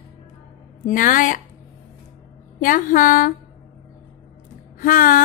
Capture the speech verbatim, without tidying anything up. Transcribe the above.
ना या हाँ? हाँ।